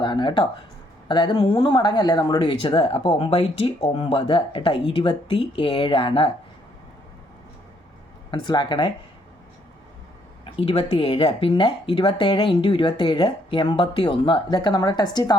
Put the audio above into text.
ആണ് കേട്ടോ. അതായത് 3 മടങ്ങല്ലേ നമ്മളോട് ചോദിച്ചത്. അപ്പോൾ 9 9 കേട്ടോ, 27 ആണ്. മനസ്സിലാക്കണേ, 27. പിന്നെ 27 × 27 81. ഇതൊക്കെ നമ്മുടെ ടെസ്റ്റിൽ.